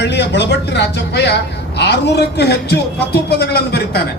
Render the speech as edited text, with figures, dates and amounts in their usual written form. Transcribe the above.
ಹಳ್ಳಿಯ ಬಳಬಟ್ಟಿ ರಾಚಪ್ಪಯ್ಯ 600ಕ್ಕೂ ಹೆಚ್ಚು ತತ್ವಪದಗಳನ್ನು ಬರೀತಾನೆ.